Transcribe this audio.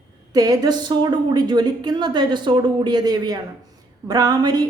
തേജസ്സോടുകൂടി, ജ്വലിക്കുന്ന തേജസ്സോടുകൂടിയ ദേവിയാണ്. ഭ്രാമരി.